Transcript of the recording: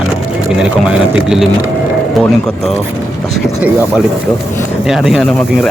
Ano, binili ko ngayon ng tiglilima. Kunin ko to. Kasi ito ipapalit ko. Yan natin ano maging.